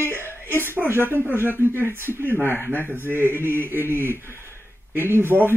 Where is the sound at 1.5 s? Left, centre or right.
Left.